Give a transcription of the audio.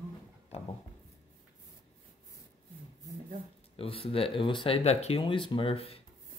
Tá bom. É melhor. Eu vou sair daqui um Smurf.